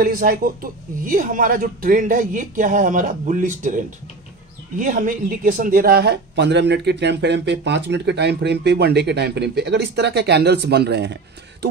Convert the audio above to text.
इस हाई को। तो ये हमारा जो ट्रेंड है ये क्या है, हमारा बुलिश ट्रेंड। ये हमें इंडिकेशन दे रहा है 15 मिनट के टाइम फ्रेम पे, 5 मिनट के टाइम फ्रेम पे, 1 डे के टाइम फ्रेम पे। अगर इस तरह के कैंडल्स बन रहे हैं तो।